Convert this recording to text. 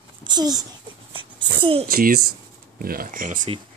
Cheese. Cheese. Cheese? Yeah, do you want to see?